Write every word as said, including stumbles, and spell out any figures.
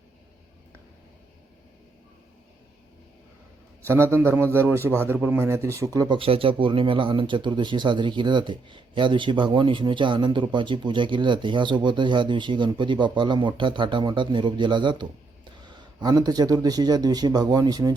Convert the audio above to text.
सनातन धर्मात दरवर्षी भाद्रपद महिन्यातील शुक्ल पक्षाच्या पौर्णिमेला अनंत चतुर्दशी साजरी केली जाते. या दिवशी भगवान विष्णूच्या अनंत रूपाची पूजा केली जाते. ह्यासोबतच ह्या दिवशी गणपती बाप्पाला मोठ्या थाटामाटात निरोप दिला जातो. अनंत चतुर्दशीच्या दिवशी भगवान विष्णू.